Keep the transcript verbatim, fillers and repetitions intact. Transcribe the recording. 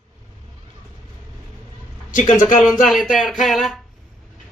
चिकनचं कालवण झालंय तयार खायला.